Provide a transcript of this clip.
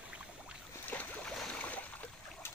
(no speech)